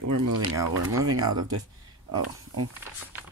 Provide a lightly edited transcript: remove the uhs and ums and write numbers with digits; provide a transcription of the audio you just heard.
We're moving out. We're moving out of this. Oh.